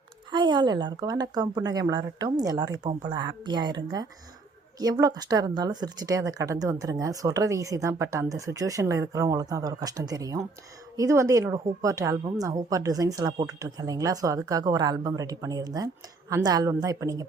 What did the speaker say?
Hi all, எல்லாருக்கும் வணக்கம். புன்னகை மலரட்டும். எல்லோரும் எப்பவும் போல் ஹாப்பியாக இருங்க. எவ்வளோ கஷ்டம் இருந்தாலும் சிரிச்சுட்டே அதை கடந்து வந்துடுங்க. சொல்கிறது ஈஸி தான், பட் அந்த சுச்சுவேஷனில் இருக்கிறவங்களுக்கு தான் அதோட கஷ்டம் தெரியும். இது வந்து என்னோடய hoop art album. நான் hoop art designs எல்லாம் போட்டுட்ருக்கேன் இல்லைங்களா? ஸோ அதுக்காக ஒரு ஆல்பம் ரெடி பண்ணியிருந்தேன். அந்த ஆல்பம் தான் இப்போ நீங்கள்.